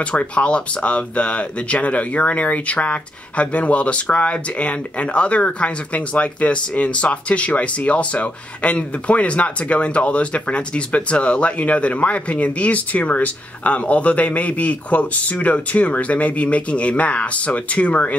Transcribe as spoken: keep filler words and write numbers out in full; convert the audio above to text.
Polyps of the, the genitourinary tract have been well described, and, and other kinds of things like this in soft tissue I see also. And the point is not to go into all those different entities, but to let you know that in my opinion, these tumors, um, although they may be, quote, pseudo-tumors, they may be making a mass, so a tumor in